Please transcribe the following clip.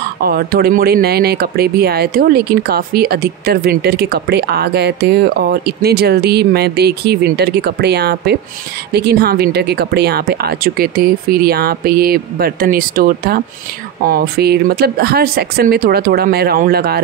और थोड़े मोड़े नए नए कपड़े भी आए थे, और लेकिन काफ़ी अधिकतर विंटर के कपड़े आ गए थे। और इतने जल्दी मैं देखी विंटर के कपड़े यहाँ पे, लेकिन हाँ विंटर के कपड़े यहाँ पे आ चुके थे। फिर यहाँ पे ये बर्तन स्टोर था और फिर मतलब हर सेक्शन में थोड़ा थोड़ा मैं राउंड लगा।